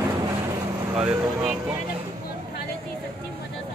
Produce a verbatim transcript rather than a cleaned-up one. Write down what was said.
दिखा देता हूँ मैं आपको।